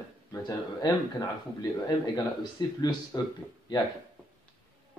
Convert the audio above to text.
مثلا EM كنعرفوا بلي EM égale EC plus EP، ياك؟